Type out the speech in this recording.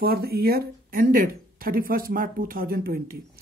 For the year ended 31st March 2020।